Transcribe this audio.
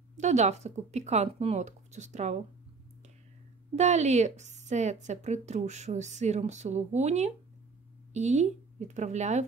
Додав таку пікантну нотку в цю страву. Далі все це притрушую сиром сулугуні і відправляю.